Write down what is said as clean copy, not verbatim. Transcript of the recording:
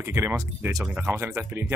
Porque creemos, de hecho, que encajamos en esta experiencia.